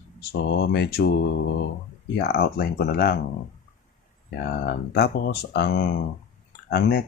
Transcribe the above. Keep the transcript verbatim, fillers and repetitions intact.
So, medyo i-outline ko na lang. Yan. Tapos, ang, ang next